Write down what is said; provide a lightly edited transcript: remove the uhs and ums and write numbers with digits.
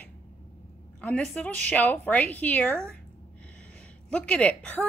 On this little shelf right here. Look at it.